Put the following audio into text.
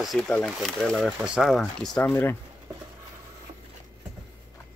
Cita la encontré la vez pasada. Aquí está, miren.